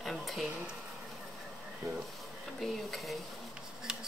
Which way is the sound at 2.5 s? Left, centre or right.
Centre.